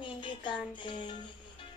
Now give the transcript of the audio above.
Gigante.